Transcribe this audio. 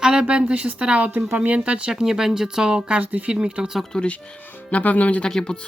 Ale będę się starała o tym pamiętać, jak nie będzie co każdy filmik, to co któryś na pewno będzie takie podsumowanie.